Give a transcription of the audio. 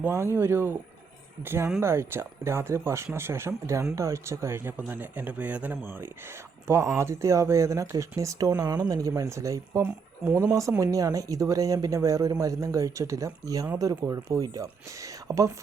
വാങ്ങി ഒരു 2 ആഴ്ച, രാത്രി ഭക്ഷണശേഷം 2 ആഴ്ച കഴിഞ്ഞപ്പം തന്നെ എൻ്റെ വേദന മാറി. അപ്പോൾ ആദ്യത്തെ ആ വേദന കിഡ്നി സ്റ്റോൺ ആണെന്ന് എനിക്ക് മനസ്സിലായി. ഇപ്പം 3 മാസം മുന്നെയാണ്. ഇതുവരെ ഞാൻ പിന്നെ വേറൊരു മരുന്നും കഴിച്ചിട്ടില്ല, യാതൊരു കുഴപ്പവും ഇല്ല. അപ്പോൾ.